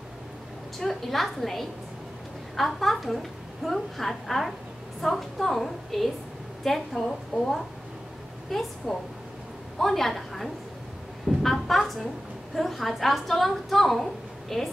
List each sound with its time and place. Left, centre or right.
0.7 s a woman's voice: centre
11.2 s a sound: centre
12.5 s a woman's voice: centre